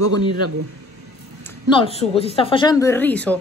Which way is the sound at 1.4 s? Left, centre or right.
Centre.